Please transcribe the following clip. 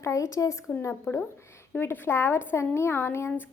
Fry చేసుకున్నప్పుడు వీటి flavours అన్నీ ఆనియన్స్.